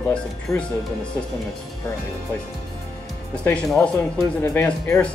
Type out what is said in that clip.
Less obtrusive than the system it's currently replacing. The station also includes an advanced air